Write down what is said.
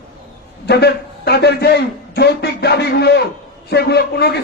তাদের যেই যৌক্তিক দাবিগুলো সেগুলো কোনো কিছু।